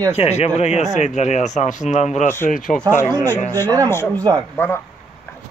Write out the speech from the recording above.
Keşke buraya gelseydiler ya. Samsun'dan burası çok daha güzel Samsun da yani. güzeller ama uzak. Bana.